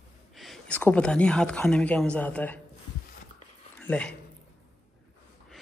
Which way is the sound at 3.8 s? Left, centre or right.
Centre.